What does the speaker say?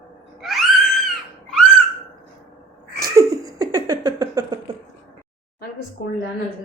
അവൾക്ക് സ്കൂളിലാന്നുള്ളത്.